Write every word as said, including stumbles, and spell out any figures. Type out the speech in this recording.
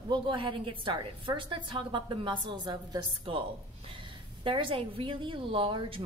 We'll go ahead and get started. First, let's talk about the muscles of the skull. There's a really large